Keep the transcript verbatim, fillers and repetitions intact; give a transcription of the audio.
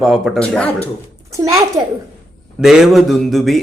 പാവപ്പെട്ടവന്റെ apple. Tomato. ദേവദുന്ദുബി.